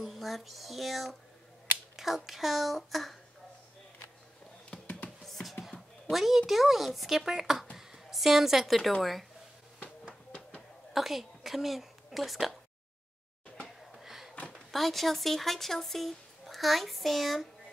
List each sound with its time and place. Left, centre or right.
0.0 s speech: centre
4.7 s music: centre
5.2 s speech: centre
7.7 s music: centre
10.9 s a woman's voice: centre
13.6 s a sound: centre
14.7 s speech: centre